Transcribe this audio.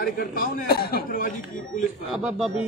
कार्यकर्ताओं ने पत्थरबाजी की पुलिस पर। अब अभी।